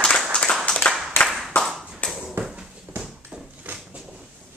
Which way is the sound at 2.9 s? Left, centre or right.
Right.